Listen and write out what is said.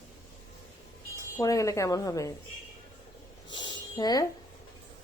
পড়ে গেলে কেমন হবে? হ্যাঁ।